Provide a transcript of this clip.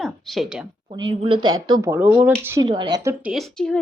সেটা। পনিরগুলো তো এত বড় বড় ছিল আর এত টেস্টি হয়ে।